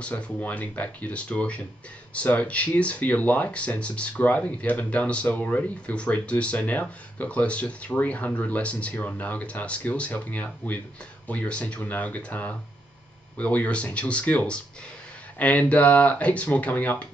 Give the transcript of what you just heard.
Also for winding back your distortion. So cheers for your likes and subscribing. If you haven't done so already, feel free to do so now. Got close to 300 lessons here on Nail Guitar Skills, helping out with all your essential nail guitar, with all your essential skills. And heaps more coming up.